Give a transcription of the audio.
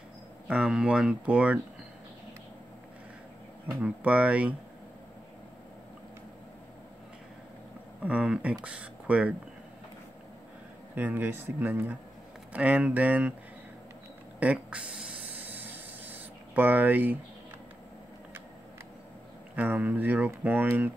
1/4 pi x squared. Ayan guys, tignan niya. And then x pi 0.